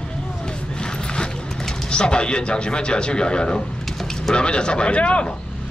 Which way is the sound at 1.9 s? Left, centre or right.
Left.